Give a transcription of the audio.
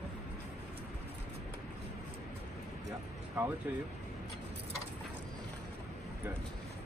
Yeah, call it to you. Good.